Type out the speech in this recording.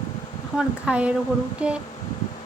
আমার ঘায়ের ওপর উঠে।